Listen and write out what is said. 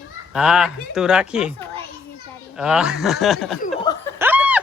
હા, તું રાખી. હા.